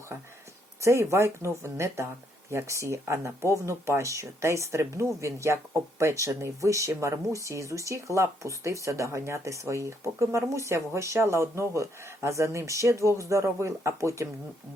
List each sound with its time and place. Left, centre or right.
0.8 s speech: right